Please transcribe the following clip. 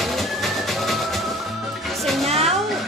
So now